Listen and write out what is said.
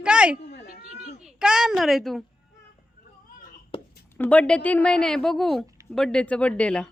काय काय आणणार आहे तू? बड्डे 3 महिने आहे, बघू बड्डेचं बड्डेला.